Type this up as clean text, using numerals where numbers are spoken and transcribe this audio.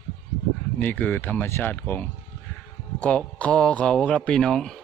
นี่คือธรรมชาติของ เกาะคอเขาครับพี่น้อง